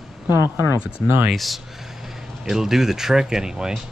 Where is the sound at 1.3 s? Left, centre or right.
Centre.